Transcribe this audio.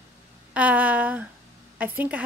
I think I